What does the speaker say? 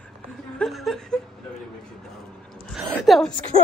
That was gross.